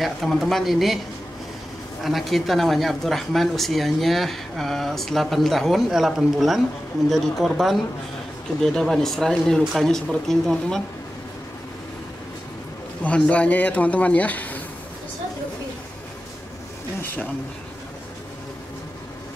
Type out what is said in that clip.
Ya teman-teman, ini anak kita namanya Abdurrahman, usianya 8 tahun, 8 bulan, menjadi korban kebiadaban Israel. Ini lukanya seperti ini teman-teman. Mohon doanya ya teman-teman ya. Masya Allah.